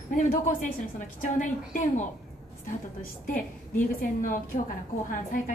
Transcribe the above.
でも土光選手のその貴重な1点をスタートとして、リーグ戦の今日から後半再開。